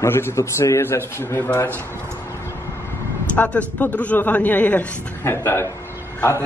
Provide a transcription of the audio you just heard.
Możecie tu przyjeżdżać, przybywać. A to jest podróżowanie jest. Tak. A.